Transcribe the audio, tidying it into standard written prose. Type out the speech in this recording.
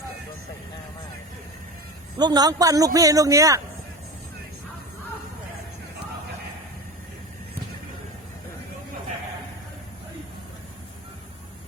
ลูกน้องปั้นลูกพี่ลูกเนี้ย